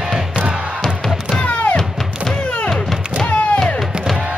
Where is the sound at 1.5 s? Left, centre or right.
Left.